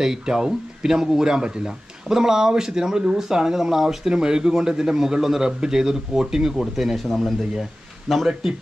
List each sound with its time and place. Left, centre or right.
0.0 s speech: centre
8.3 s speech: centre